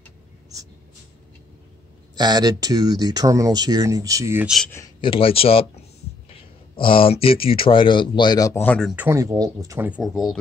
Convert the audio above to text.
Added to the terminals here, and you can see it lights up. If you try to light up 120 volt with 24 volt,